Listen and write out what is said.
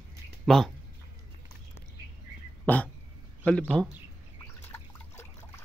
भौं भौं, भौं।